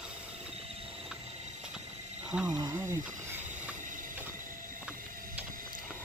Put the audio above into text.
Alrighty.